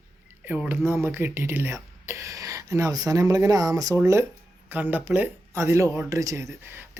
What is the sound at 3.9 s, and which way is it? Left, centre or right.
Speech, right.